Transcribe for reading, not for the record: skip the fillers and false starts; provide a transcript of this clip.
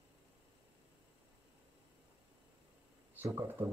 Все как-то.